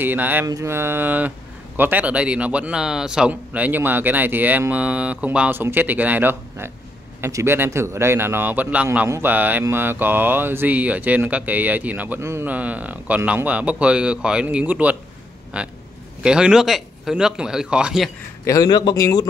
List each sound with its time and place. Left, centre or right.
0.0 s a man's voice: right
5.5 s a man's voice: right
7.2 s a man's voice: right
12.2 s speech: right
12.4 s a man's voice: right
18.4 s a man's voice: left
18.7 s speech: left